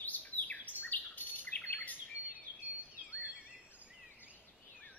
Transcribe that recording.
(no speech)